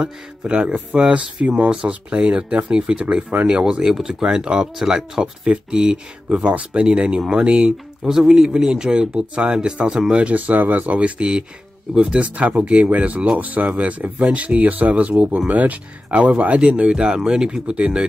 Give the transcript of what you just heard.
For like the first few months I was playing, it was definitely free to play friendly. I was able to grind up to like top 50 without spending any money. It was a really, really enjoyable time. They started merging servers. Obviously, with this type of game where there's a lot of servers, eventually your servers will be merged. However, I didn't know that, and many people didn't know.